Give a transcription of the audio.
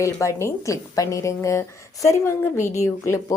Bell பட்டனையும் click பண்ணிடுங்க. சரி வாங்க வீடியோக்குள்ளே.